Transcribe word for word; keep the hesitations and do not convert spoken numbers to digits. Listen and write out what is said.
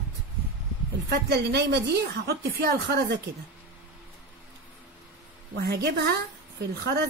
الفتله اللي نايمة دي هحط فيها الخرزه كده، وهجيبها في الخرزه.